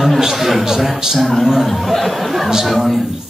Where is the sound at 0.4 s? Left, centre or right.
Centre.